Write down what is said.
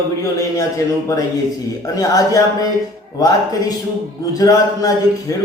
Video લઈને આ channel પર આવીએ છીએ અને આજે આપણે વાત કરીશું ગુજરાતના જે ખેડૂત.